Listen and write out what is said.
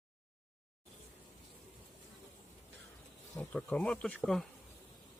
Ось така маточка.